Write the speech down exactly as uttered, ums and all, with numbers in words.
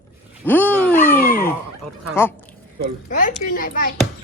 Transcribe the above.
উম। খাওঁ।